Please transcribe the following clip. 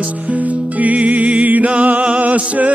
Y nace.